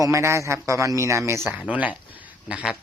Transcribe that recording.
คงไม่ได้ครับประมาณมีนาเมษานู่นแหละ นะครับ